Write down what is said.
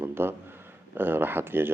Rahatlayacak.